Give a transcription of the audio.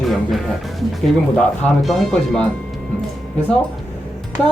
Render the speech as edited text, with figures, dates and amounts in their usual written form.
연결해야 돼. 그러니까 이건 뭐 다음에 또 할 거지만. 그래서.